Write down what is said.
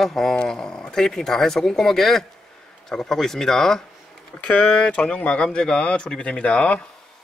테이핑 다 해서 꼼꼼하게 작업하고 있습니다. 이렇게 전용 마감재가 조립이 됩니다.